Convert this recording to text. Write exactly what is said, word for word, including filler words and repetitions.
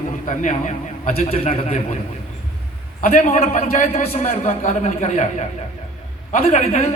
കൂടി തന്നെയാണ് അചഞ്ചലനായിട്ട് അദ്ദേഹം പോകുന്നത്. അദ്ദേഹം അവിടെ പഞ്ചായത്ത് പ്രസിഡന്റായിരുന്നു ആ കാലം എനിക്കറിയാം. അത് കഴിഞ്ഞ്.